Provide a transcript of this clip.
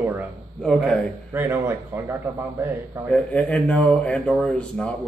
Okay. Right now, I'm like, Kolkata, Bombay. And no, Andorra is not.